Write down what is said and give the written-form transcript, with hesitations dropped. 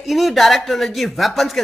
इन्हीं direct energy weapons के।